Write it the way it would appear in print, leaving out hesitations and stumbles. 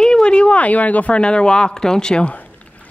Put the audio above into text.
What do you want? You want to go for another walk, don't you?